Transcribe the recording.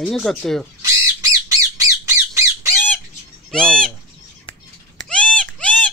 नहीं करते हो? क्या हुआ?